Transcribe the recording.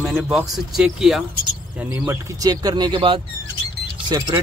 मैंने box check किया, यानी मटकी चेक करने के बाद सेपरेट।